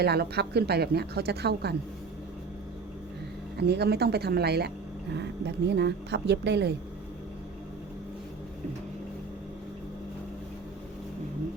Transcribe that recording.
ลาเราพับขึ้นไปแบบนี้เขาจะเท่ากัน อันนี้ก็ไม่ต้องไปทำอะไรแล้วนะแบบนี้นะพับเย็บได้เลย